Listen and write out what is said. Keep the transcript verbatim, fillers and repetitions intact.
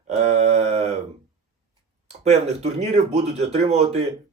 е, певних турнірів будуть отримувати.